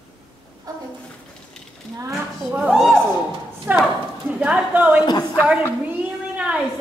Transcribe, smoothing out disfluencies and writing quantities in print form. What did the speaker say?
Okay. Not close. So, he got going, he started really nice.